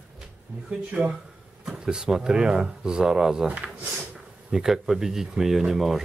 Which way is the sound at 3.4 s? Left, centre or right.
Right.